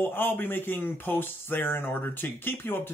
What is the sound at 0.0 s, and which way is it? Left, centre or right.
Speech, left.